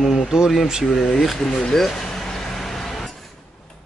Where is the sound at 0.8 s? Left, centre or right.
Centre.